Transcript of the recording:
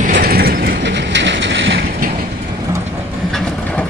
(no speech)